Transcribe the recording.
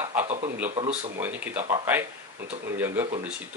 ataupun bila perlu semuanya kita pakai untuk menjaga kondisi tubuh.